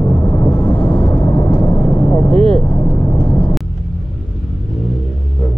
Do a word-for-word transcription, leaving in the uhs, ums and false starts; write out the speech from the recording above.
I did.